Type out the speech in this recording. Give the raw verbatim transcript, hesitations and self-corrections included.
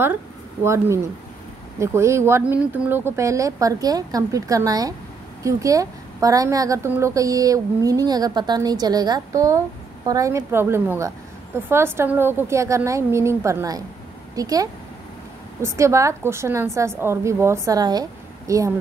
और word meaning. देखो ये वर्ड मीनिंग तुम लोगों को पहले पढ़ के कंप्लीट करना है, क्योंकि पढ़ाई में अगर तुम लोग का ये मीनिंग अगर पता नहीं चलेगा तो पढ़ाई में प्रॉब्लम होगा। तो फर्स्ट हम लोगों को क्या करना है, मीनिंग पढ़ना है, ठीक है। उसके बाद क्वेश्चन आंसर्स और भी बहुत सारा है, ये हम।